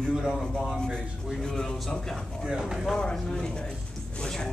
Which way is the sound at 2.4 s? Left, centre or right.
Centre.